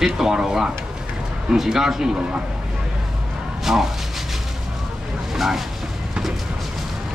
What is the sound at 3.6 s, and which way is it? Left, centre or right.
Speech, centre.